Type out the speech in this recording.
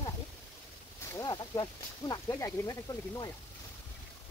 เออ ทั้งเครือ นู่นน่ะ เครือใหญ่ก็เห็นไหม ทั้งต้นกระถินน้อยอะ